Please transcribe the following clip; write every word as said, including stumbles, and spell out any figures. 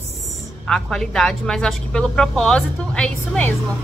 A qualidade, mas acho que pelo propósito é isso mesmo.